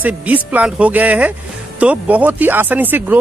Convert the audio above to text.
से 20 प्लांट हो गए हैं, तो बहुत ही आसानी से ग्रो।